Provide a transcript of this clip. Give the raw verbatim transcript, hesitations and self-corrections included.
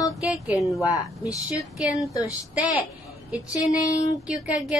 経験は、未就権としていちねんきゅうかげ。